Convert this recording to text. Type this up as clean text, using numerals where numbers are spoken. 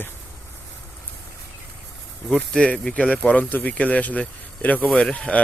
ঘুরতে বিকেলে, পরন্ত বিকেলে আসলে এরকমের।